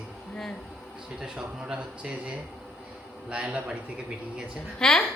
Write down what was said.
হ্যাঁ। সেটা স্বপ্নটা হচ্ছে যে লায়লা বাড়ি থেকে বেরিয়ে গেছে। হ্যাঁ।